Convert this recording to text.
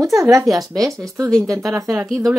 Muchas gracias, ¿ves? Esto de intentar hacer aquí doble.